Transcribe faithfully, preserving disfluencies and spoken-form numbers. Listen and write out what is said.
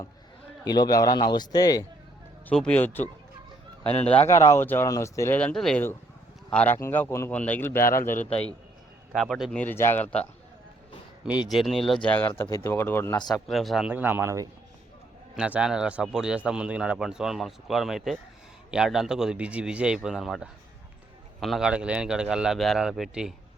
ఈలోపు ఎవరన్నా వస్తే చూపించవచ్చు, పన్నెండు దాకా రావచ్చు ఎవరన్నా వస్తే, లేదంటే లేదు. ఆ రకంగా కొన్ని కొన్ని దగ్గర బేరాలు జరుగుతాయి. కాబట్టి మీరు జాగ్రత్త, మీ జర్నీలో జాగ్రత్త ప్రతి ఒక్కటి కూడా. నా సబ్స్క్రైబర్స్ అందరికీ నా మనవి, నా ఛానల్ సపోర్ట్ చేస్తా ముందుకు నడపండి. చూడండి, మన శుక్రవారం అయితే యార్డ్ అంతా కొద్దిగా బిజీ బిజీ అయిపోయింది అనమాట. ఉన్న కాడికి లేని కాడికి అల్లా బేరాలు పెట్టి.